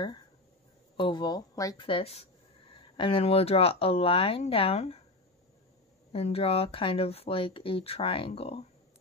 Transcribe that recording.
Oval like this. And then we'll draw a line down and draw kind of like a triangle.